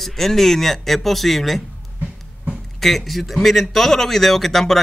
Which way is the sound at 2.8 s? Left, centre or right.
Centre.